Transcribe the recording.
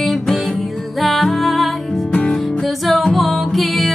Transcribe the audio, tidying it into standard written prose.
Me alive, 'cause I won't give.